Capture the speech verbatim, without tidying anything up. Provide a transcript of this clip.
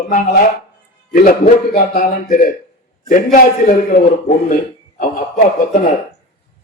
சொன்னாங்களா இல்ல போட்டு காட்டாங்களான்னு தெரியாது. தென்காசியில இருக்கிற ஒரு பொண்ணு, அவங்க அப்பா கொத்தனார்.